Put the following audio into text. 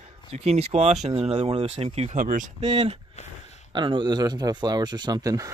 Zucchini squash, and then another one of those same cucumbers. Then, I don't know what those are, some type of flowers or something.